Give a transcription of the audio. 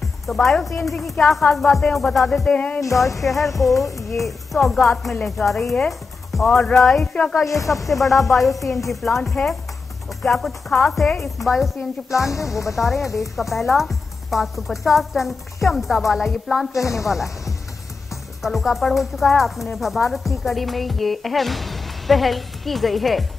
तो bio CNG की क्या खास बातें हैं वो बता देते हैं। इंदौर शहर को ये सौगात मिलने जा रही है और एशिया का ये सबसे बड़ा bio CNG plant है। तो क्या कुछ खास है इस bio CNG plant में वो बता रहे हैं। देश का पहला 550 टन क्षमता वाला ये प्लांट रहने वाला है। इसका लोकार्पण हो चुका है। आत्मनिर्भर भारत की कड़ी में ये अहम पहल की गई है।